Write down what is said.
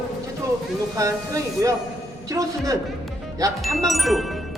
최초 등록한 차량이고요. 키로수는 약 3만 킬로.